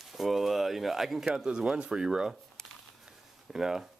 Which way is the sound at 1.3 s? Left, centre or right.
Centre.